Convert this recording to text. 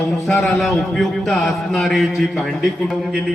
संसाराला उपयुक्त असणारे जी भांडी कुठून गेली.